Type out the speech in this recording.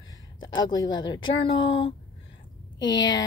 The Ugly Leather Journal, and